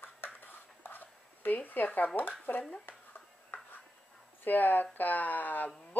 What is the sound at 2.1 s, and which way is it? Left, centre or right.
Speech, left.